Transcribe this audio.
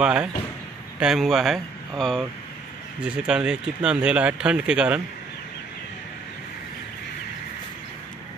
है, टाइम हुआ है और जिसके कारण देखिए कितना अंधेरा है ठंड के कारण।